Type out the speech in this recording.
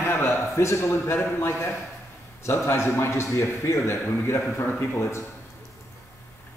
Have a physical impediment like that. Sometimes it might just be a fear that when we get up in front of people, it's.